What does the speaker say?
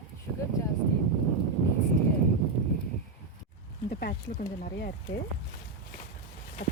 Sugar ஜாஸ்தி இருக்கும், டேஸ்டியாக இருக்கும். இந்த பேட்சில் கொஞ்சம் நிறையா இருக்குது.